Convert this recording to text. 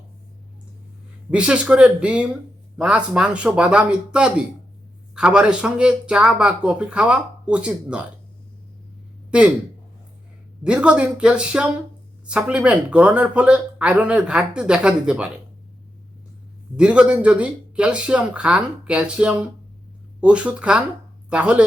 বিশেষ করে ডিম, মাছ, মাংস, বাদাম ইত্যাদি খাবারের সঙ্গে চা বা কফি খাওয়া উচিত নয়। 3, দীর্ঘদিন ক্যালসিয়াম সাপ্লিমেন্ট গ্রহণের ফলে আয়রনের ঘাটতি দেখা দিতে পারে। দীর্ঘদিন যদি ক্যালসিয়াম খান, ক্যালসিয়াম ওষুধ খান, তাহলে।